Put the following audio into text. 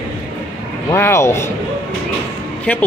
Wow. Can't